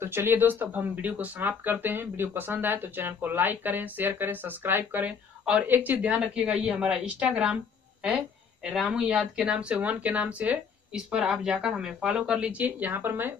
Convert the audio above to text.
तो चलिए दोस्त, अब हम वीडियो को समाप्त करते हैं। वीडियो पसंद आए तो चैनल को लाइक करें, शेयर करें, सब्सक्राइब करें। और एक चीज ध्यान रखिएगा, ये हमारा इंस्टाग्राम है रामू याद के नाम से, 1 के नाम से है, इस पर आप जाकर हमें फॉलो कर लीजिए। यहाँ पर मैं